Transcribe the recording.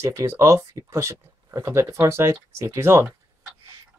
Safety is off, you push it and it comes out the far side, safety is on.